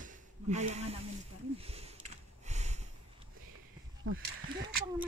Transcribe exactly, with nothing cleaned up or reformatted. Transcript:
Kaya nga namin ito rin. Hindi mo pang.